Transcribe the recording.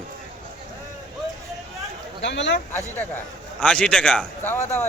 দাম হলো 80 টাকা। 80 টাকা। চাওয়া দাওয়া।